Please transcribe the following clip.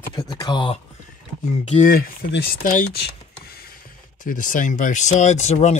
To put the car in gear for this stage. Do the same both sides. So run